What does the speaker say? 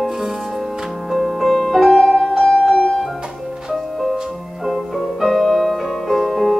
(no speech)